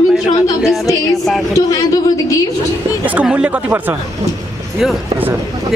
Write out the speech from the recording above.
In front of the stage to hand over the gift. यसको मूल्य कति पर्छ? यो? हजुर।